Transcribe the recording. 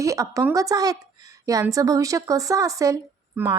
अपंगच आहेत. यांचं भविष्य कसं असेल?